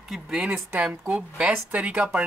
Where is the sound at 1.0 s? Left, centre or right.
Right.